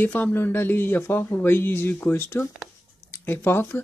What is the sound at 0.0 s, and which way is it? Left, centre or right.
Speech, left.